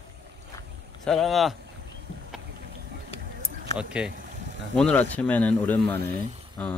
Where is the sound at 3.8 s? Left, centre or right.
Centre.